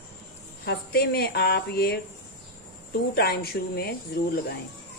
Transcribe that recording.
हफ्ते में आप ये 2 टाइम शुरू में ज़रूर लगाएं।